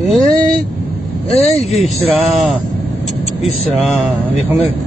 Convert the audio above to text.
এই, ইছ ৰাম, ইছ ৰাম, এইখনে।